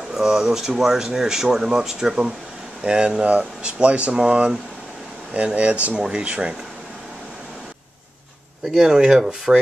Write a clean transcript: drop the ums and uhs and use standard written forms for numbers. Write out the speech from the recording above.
Those two wires in there, shorten them up, strip them, and splice them on, and add some more heat shrink. Again, we have a fray.